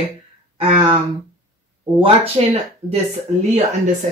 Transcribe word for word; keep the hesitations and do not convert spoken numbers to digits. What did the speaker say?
Um, watching this Leo and this.